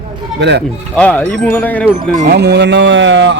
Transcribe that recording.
വില? ആ, ഈ മൂന്നെണ്ണം എങ്ങനെ കൊടുക്കുന്നത്? ആ മൂന്നെണ്ണം.